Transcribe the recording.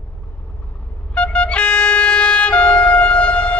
(no speech)